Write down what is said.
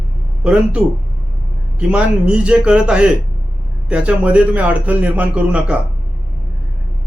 परंतु किमान मी जे करत आहे त्याच्यामध्ये तुम्ही अडथळ निर्माण करू नका.